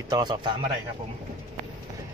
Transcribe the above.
ติดต่อสอบถามมาได้ครับผม